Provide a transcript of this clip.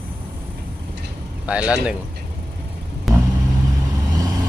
ไปแล้วหนึ่ง